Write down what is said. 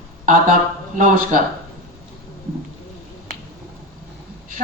আদাব, নমস্কার।